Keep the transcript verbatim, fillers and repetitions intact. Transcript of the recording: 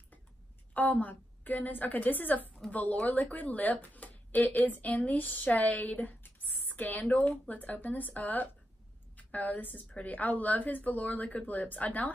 Oh my goodness. Okay, this is a Velour liquid lip. It is in the shade Scandal. Let's open this up. Oh, this is pretty. I love his Velour liquid lips. I don't